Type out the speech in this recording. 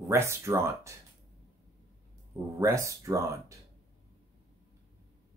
Restaurant. Restaurant.